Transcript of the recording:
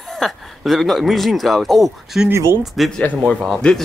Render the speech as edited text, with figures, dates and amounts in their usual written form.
Dat heb ik nooit. Moet je zien trouwens. Oh, zien die wond? Dit is echt een mooi verhaal. Dit is